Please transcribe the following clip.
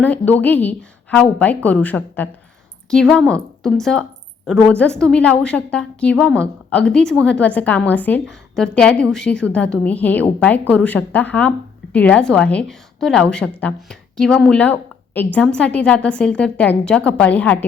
दोघेही हा उपाय करू शकतात. किंवा मग तुमचं रोजच तुम्ही लावू शकता किंवा मग अगदीच महत्त्वाचं काम असेल तर त्या दिवशीसुद्धा तुम्ही हे उपाय करू शकता. हा टिळा जो आहे तो लावू शकता. किंवा मुलं एक्झामसाठी जात असेल तर त्यांच्या कपाळी हा.